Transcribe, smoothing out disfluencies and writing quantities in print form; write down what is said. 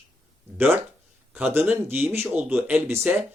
4. Kadının giymiş olduğu elbise.